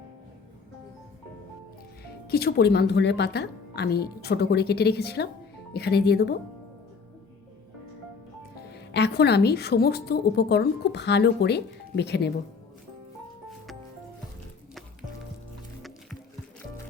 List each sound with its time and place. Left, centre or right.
2.3 s a woman's voice: left
8.7 s a woman's voice: left